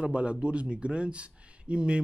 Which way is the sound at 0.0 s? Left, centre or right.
Right.